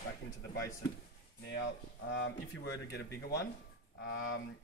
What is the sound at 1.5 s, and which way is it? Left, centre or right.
Speech, left.